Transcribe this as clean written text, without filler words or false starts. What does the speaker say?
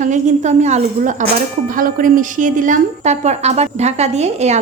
সঙ্গে কিন্তু আমি আলুগুলো আবারও খুব ভালো করে মিশিয়ে দিলাম। তারপর আবার ঢাকা দিয়ে এই